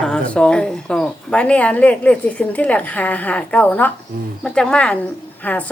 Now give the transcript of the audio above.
529 บัดนี้อันเลขที่ขึ้นที่แรก559เนาะ มันจังมาอัน